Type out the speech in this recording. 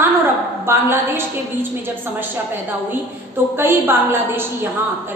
और बांग्लादेश के बीच में जब समस्या पैदा हुई तो कई बांग्लादेशी यहाँ आकर।